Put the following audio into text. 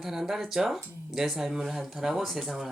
한탄한다 그랬죠? 내 삶을 한탄하고 세상을.